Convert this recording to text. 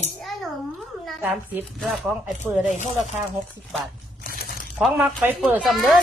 ขนมนะ 30แล้วของไอเปอร์ได้มูลค่า60 บาท ของมักไปเปิดซ้ำเด้อ